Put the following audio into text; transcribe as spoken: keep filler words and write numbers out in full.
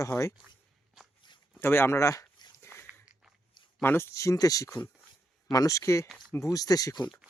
হয়, তবে আপনারা মানুষ চিনতে শিখুন, মানুষকে বুঝতে শিখুন।